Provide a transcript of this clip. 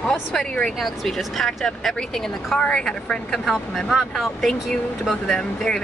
All sweaty right now because we just packed up everything in the car. I had a friend come help and my mom help. Thank you to both of them very,